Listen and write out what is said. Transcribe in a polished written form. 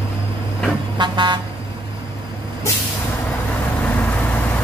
(no speech)